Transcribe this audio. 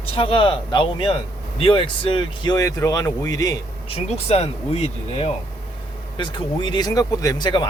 차가 나오면 rear axle 기어에 들어가는 오일이 중국산 오일이래요. 그래서 그 오일이 생각보다 냄새가